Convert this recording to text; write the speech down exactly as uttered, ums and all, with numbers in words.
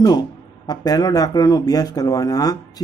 આ પહેલો દાખલાનો અભ્યાસ કરવાના.